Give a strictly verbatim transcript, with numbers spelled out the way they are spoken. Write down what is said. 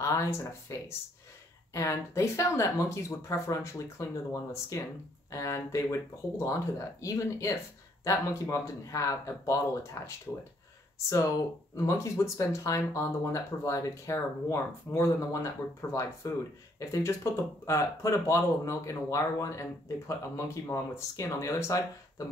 Eyes and a face. And they found that monkeys would preferentially cling to the one with skin, and they would hold on to that, even if that monkey mom didn't have a bottle attached to it. So monkeys would spend time on the one that provided care and warmth more than the one that would provide food. If they just put the uh, put a bottle of milk in a wire one and they put a monkey mom with skin on the other side, the